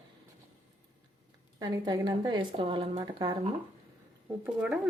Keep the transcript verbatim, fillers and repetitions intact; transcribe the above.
దానికి తగినంత వేసుకోవాలన్నమాట కారము. ఉప్పు కూడా.